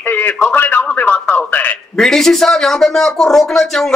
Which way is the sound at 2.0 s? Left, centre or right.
Centre.